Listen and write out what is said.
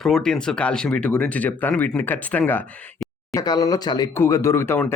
Proteins, calcium వీటి గురించి చెప్తాను. వీటిని ఖచ్చితంగా కాలంలో చాలా ఎక్కువగా దొరుకుతూ ఉంటాయి.